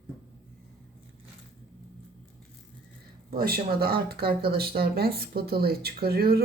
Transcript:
Bu aşamada artık arkadaşlar ben spatulayı çıkarıyorum.